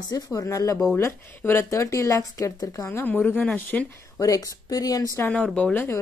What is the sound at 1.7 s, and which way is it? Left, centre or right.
A woman's voice, left.